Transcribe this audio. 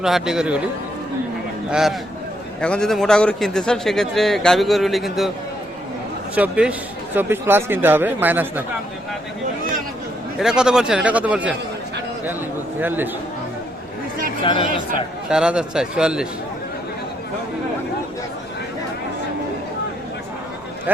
হাড্ডি গরুগুলি। আর এখন যদি মোটা গরু কিনতে চান সেক্ষেত্রে গাভী গরুগুলি কিন্তু 24 24 প্লাস কিনতে হবে, মাইনাস না। এটা কত বলছেন? এটা কত বলছেন? 42। 4000 চাই, 44।